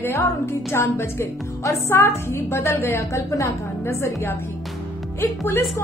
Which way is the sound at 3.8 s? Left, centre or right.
Left.